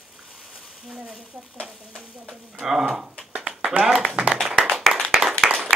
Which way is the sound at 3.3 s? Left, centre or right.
Right.